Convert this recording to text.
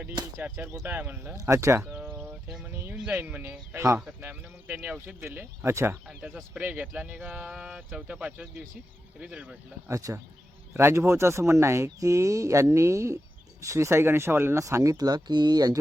चार चार बोटं आहे म्हणलं. तर ते म्हणे येऊन जाईन म्हणे, काही हरकत नाही म्हणे. मग त्यांनी औषध दिले आणि त्याचा स्प्रे घेतला आणि का चौथ्या पाचव्याच दिवशी रिझल्ट भेटला. अच्छा, राजूभाऊचं असं म्हणणं आहे की यांनी श्री साई गणेशावाल्यांना सांगितलं की यांची.